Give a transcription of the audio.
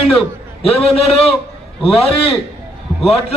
ఏమన్నాడు? వరి వడ్ల.